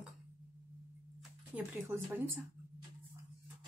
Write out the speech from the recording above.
Я приехала из больницы.